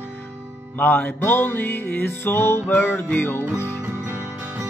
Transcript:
My Bonnie is over the ocean.